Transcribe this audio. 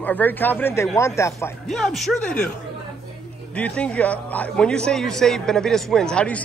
Are very confident they want that fight. Yeah, I'm sure they do. Do you think, when you say Benavidez wins, how do you